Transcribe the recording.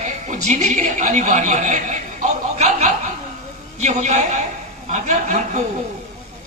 वो जीने के लिए अनिवार्य है। और कब ये होता है, अगर हमको।